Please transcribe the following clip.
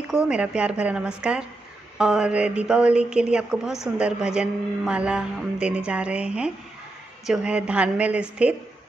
को मेरा प्यार भरा नमस्कार। और दीपावली के लिए आपको बहुत सुंदर भजन माला हम देने जा रहे हैं, जो है धानमेल स्थित।